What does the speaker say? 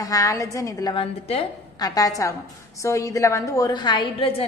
Halogen இதில் வந்துட்டு attach ஆகும். ஸோ இதில் வந்து ஒரு ஹைட்ரஜன்.